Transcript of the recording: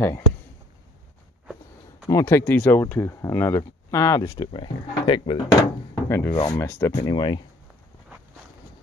Okay. I'm going to take these over to another. I'll just do it right here. Heck with it. Printer's all messed up anyway.